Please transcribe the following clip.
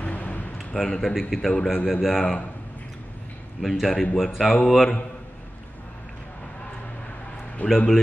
Karena tadi kita udah gagal mencari buat sahur, udah beli.